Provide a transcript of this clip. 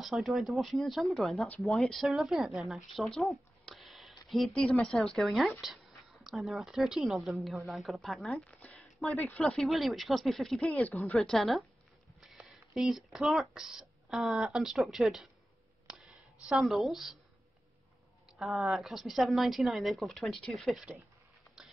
I dried the washing in the tumble dryer. That's why it's so lovely out there now. Sod's law. These are my sales going out, and there are 13 of them going. I've got a pack now. My big fluffy willy, which cost me 50p, has gone for a tenner. These Clarks unstructured sandals cost me 7.99. They've gone for 22.50.